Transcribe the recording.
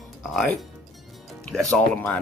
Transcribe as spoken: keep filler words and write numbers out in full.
All right? That's all of mine.